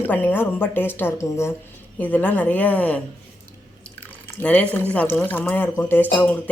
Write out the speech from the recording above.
பண்ணிங்கன்னா ரொம்ப டேஸ்ட்டாக இருக்குங்க. இதெல்லாம் நிறைய நிறைய செஞ்சு சாப்பிடுங்க, செம்மையாக இருக்கும் டேஸ்ட்டாக. உங்களுக்கு.